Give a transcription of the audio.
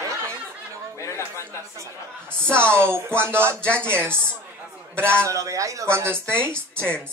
So, cuando judges, Brad, cuando estéis, change.